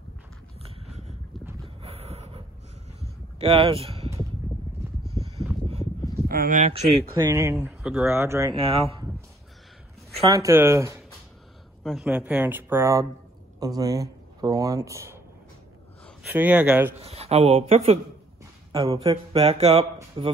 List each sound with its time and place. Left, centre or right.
0.6 s a sound: right
5.2 s a sound: right
6.2 s speech: right
7.2 s speech: centre
10.3 s speech: centre
16.2 s speech: centre
17.0 s speech: right